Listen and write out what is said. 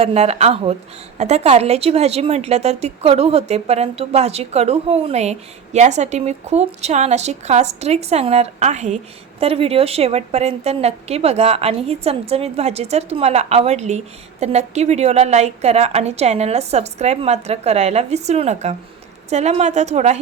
करणार आहोत. आता कारल्याची भाजी म्हटलं तर ती कडू होते, परंतु भाजी कडू होऊ नये यासाठी मी खूप छान अशी खास ट्रिक सांगणार आहे. तर व्हिडिओ शेवटपर्यंत नक्की बघा आणि ही चमचमीत भाजी जर तुम्हाला आवडली तर नक्की व्हिडिओला लाईक करा आणि चॅनलला सबस्क्राईब मात्र करायला विसरू नका. चला मग आता थोडाही